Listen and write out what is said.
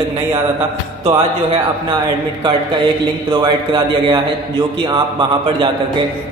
नहीं आ रहा था, तो आज जो है अपना एडमिट कार्ड का एक लिंक प्रोवाइड करा दिया गया है, जो कि आप वहां पर जा करके।